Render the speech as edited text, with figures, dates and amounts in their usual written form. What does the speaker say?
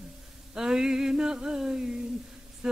أين أين؟